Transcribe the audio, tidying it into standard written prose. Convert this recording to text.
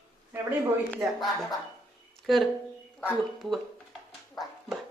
എവിടെയും പോയിട്ടില്ല. കേറ്, പോവാ പോവാ.